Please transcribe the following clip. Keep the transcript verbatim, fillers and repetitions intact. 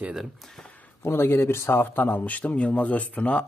Ederim. Bunu da gene bir sahaftan almıştım. Yılmaz Öztuna.